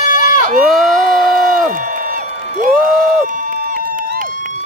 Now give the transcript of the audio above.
Wow!